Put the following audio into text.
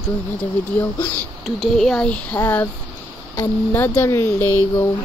To another video. Today I have another Lego.